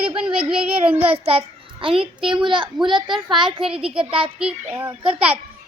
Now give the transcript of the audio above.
पण वेगवेगळे रंग असतात आणि ते मुलं तर फार खरेदी करतात.